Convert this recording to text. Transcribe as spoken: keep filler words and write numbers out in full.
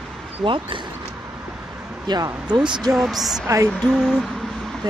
Work. Yeah, those jobs I do.